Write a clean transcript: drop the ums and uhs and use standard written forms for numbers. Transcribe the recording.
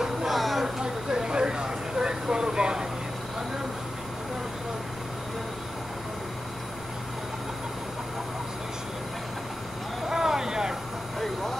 Hey, Ron.